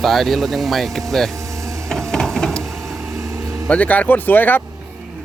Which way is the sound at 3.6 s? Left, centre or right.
Left.